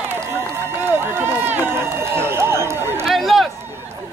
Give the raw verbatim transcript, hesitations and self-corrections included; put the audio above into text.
Hey, look.